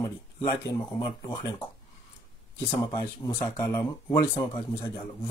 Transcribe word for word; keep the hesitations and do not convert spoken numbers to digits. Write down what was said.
Laaj leen ma ko, ma wax leen ko ci sama page Moussa Kalamu wala ci sama page Moussa Diallo.